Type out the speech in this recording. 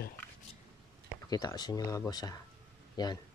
Pakita ko sa inyo mga boss ha. Yan.